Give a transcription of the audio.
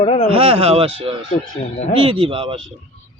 Order হ্যাঁ হ্যাঁ, অবশ্যই অবশ্যই। করছি আমরা, হ্যাঁ। দিয়ে দিবা অবশ্যই।